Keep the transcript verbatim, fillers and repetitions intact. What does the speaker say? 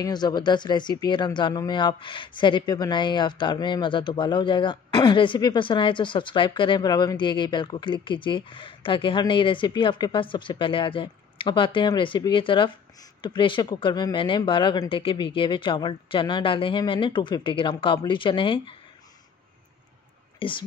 हूँ। ज़बरदस्त रेसिपी है, रमज़ानों में आप सहरी पे बनाएं या अफ्तार में, मज़ा दोबाला हो जाएगा। रेसिपी पसंद आए तो सब्सक्राइब करें, बराबर में दिए गई बेल को क्लिक कीजिए ताकि हर नई रेसिपी आपके पास सबसे पहले आ जाए। अब आते हैं हम रेसिपी की तरफ। तो प्रेशर कुकर में मैंने बारह घंटे के भीगे हुए चावल चना डाले हैं। मैंने दो सौ पचास ग्राम काबुली चने हैं। इस।